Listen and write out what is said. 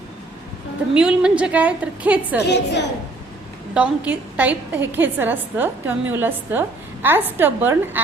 तर म्यूल म्हणजे काय? तर खेचर. डॉंकी टाईप हे खेचर असतं किंवा म्यूल असतं. As stubborn.